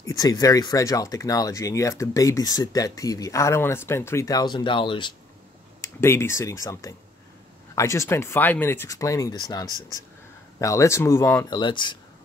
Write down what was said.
It's a very fragile technology, and you have to babysit that TV. I don't want to spend $3,000 babysitting something. I just spent 5 minutes explaining this nonsense. Now let's move on and let's